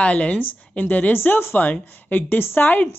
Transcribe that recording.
Balance in the reserve fund, it decides.